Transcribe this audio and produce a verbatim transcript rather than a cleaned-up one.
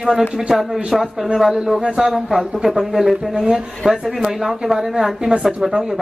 जीवन उच्च विचार में विश्वास करने वाले लोग हैं साहब, हम फालतू के पंगे लेते नहीं हैं। वैसे भी महिलाओं के बारे में आंटी मैं सच बताऊं, ये।